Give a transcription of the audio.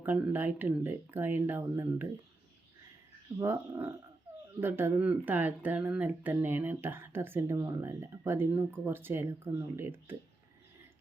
ഉണ്ടായിട്ടുണ്ട്, കായ ഉണ്ടാവുന്നുണ്ട്. അപ്പോൾ ഇതൊട്ട് അത് താഴത്താണ്, നിലത്ത് തന്നെയാണ് കേട്ടോ, ടെറസിന്റെ മുകളിലല്ല. അപ്പോൾ അതിൽ നിന്നൊക്കെ കുറച്ച് ഇലയൊക്കെ നുള്ളിയെടുത്ത്.